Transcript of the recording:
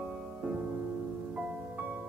(no speech)